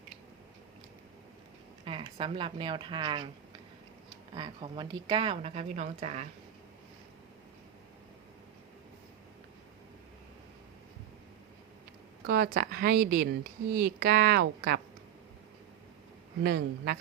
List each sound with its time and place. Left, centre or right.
1.8 s speech: right
4.4 s speech: right
12.2 s a woman's voice: right
16.4 s a woman's voice: right